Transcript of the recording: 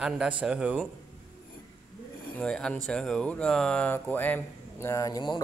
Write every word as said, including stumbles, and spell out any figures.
Anh đã sở hữu, người anh sở hữu uh, của em uh, những món đồ.